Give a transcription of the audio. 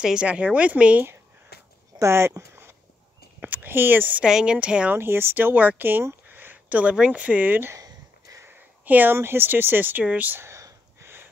Stays out here with me, but he is staying in town. He is still working, delivering food. Him, his two sisters.